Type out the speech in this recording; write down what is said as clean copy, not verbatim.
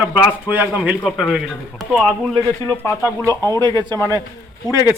Blast হয়ে একদম helicopter হয়ে গেছে। দেখুন তো আগুন লেগেছিল, পাতাগুলো আউড়ে গেছে, মানে পুড়ে গেছে।